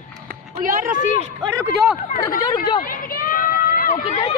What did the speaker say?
ओ यार रस्सी, ओ रुक जाओ, रुक जाओ, रुक जाओ। ओ किधर?